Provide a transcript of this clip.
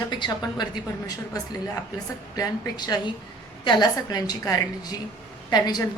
पेक्षा पण वरती परमेश्वर बसलेला आहे. आपल्या सगळ्यांपेक्षाही त्याला सगळ्यांची काळजी, त्याने जन्म.